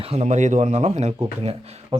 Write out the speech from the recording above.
அந்த மாதிரி எதுவாக இருந்தாலும் எனக்கு கூப்பிடுங்க.